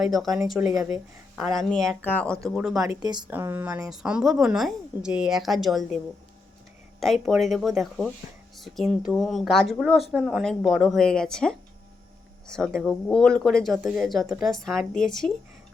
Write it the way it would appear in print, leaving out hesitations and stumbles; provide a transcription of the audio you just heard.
দোকানে চলে যাবে, আর আমি একা অত বড় বাড়িতে মানে সম্ভবও নয় যে একা জল দেবো, তাই পরে দেবো। দেখো কিন্তু গাছগুলো অনেক বড় হয়ে গেছে সব। দেখো গোল করে যতটা সার দিয়েছি।